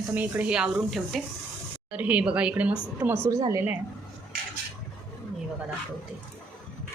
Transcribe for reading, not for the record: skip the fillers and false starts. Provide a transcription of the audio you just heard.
तर मी इकडे हे आवरून ठेवते. तर हे बघा, इकडे मस्त मसूर झालेलं आहे. हे बघा, दाखवते.